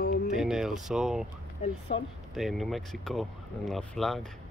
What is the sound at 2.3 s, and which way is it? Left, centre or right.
Speech, centre.